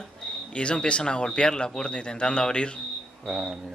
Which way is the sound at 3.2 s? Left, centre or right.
Centre.